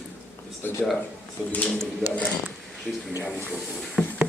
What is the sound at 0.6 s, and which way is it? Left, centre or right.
Speech, left.